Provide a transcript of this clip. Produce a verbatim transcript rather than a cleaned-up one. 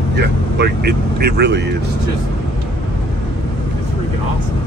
Yeah, like it, it really is. It's just, it's freaking awesome.